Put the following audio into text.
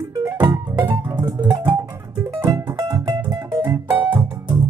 (no speech)